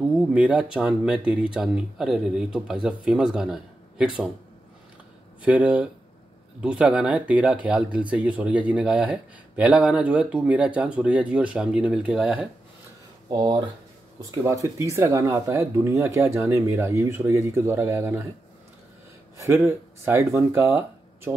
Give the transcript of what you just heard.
तू मेरा चांद मैं तेरी चांदनी, अरे अरे अरे, ये तो भाई साहब फेमस गाना है, हिट सॉन्ग। फिर दूसरा गाना है तेरा ख्याल दिल से, ये सुरैया जी ने गाया है। पहला गाना जो है तू मेरा चांद सुरैया जी और श्याम जी ने मिलकर गाया है। और उसके बाद फिर तीसरा गाना आता है दुनिया क्या जाने मेरा, ये भी सुरैया जी के द्वारा गाया गाना है। फिर साइड वन का